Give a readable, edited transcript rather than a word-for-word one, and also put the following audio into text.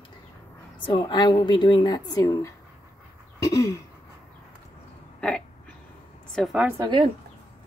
So I will be doing that soon. Alright, so far so good.